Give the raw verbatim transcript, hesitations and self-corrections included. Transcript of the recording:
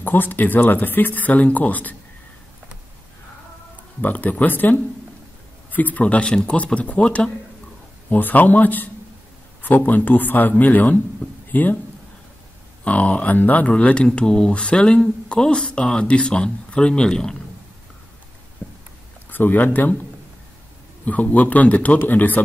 Cost as well as the fixed selling cost. Back to the question, fixed production cost per the quarter was how much? four point two five million here. Uh, and that relating to selling cost, uh, this one, three million. So we add them, we have worked on the total and we